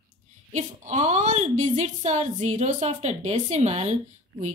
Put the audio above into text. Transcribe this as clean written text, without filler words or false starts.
If all digits are zeros after decimal, we